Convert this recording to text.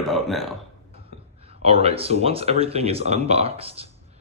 About now. All right, so once everything is unboxed,